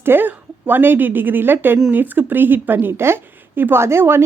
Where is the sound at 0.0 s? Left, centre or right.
Right.